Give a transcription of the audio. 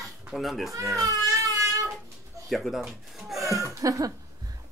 こんなんですね。逆だね。